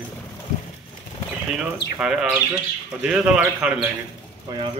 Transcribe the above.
तो तीनों खा रहे आराम से और धीरे सब आगे खाने लगे। और यहाँ पे।